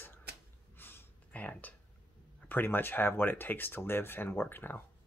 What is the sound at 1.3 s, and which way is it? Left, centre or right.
Speech, left.